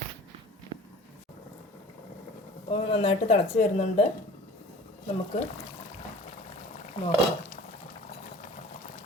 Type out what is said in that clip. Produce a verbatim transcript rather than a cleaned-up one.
അപ്പോൾ നന്നായിട്ട് തിളച്ച് വരുന്നുണ്ട്. നമുക്ക് നോക്കാം.